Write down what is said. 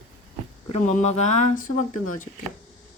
그럼 엄마가 수박도 넣어줄게.